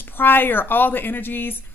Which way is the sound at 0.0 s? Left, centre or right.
Left.